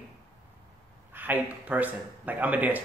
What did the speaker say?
hype person. Like, I'm a dancer.